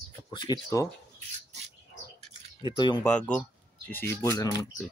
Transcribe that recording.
Tapos ito yung bago. Sisibol na naman ito.